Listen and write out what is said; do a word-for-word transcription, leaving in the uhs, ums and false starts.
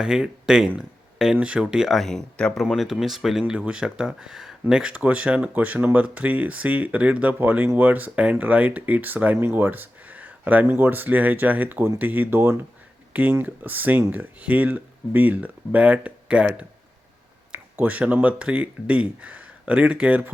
आहे ten, N शेवटी आहे. त्याप्रमाणे तुम्ही स्पेलिंग लिहू शकता. Next question, question number three C. Read the following words and write its rhyming words. Rhyming words लिहायचे आहेत कोणतीही दोन. King, sing, hill, bill, bat, cat. Question number three D. Read careful.